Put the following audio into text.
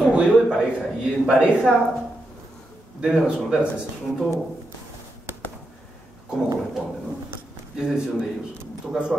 Como digo, de pareja, y en pareja debe resolverse ese asunto como corresponde, ¿no? Y es decisión de ellos. En todo caso,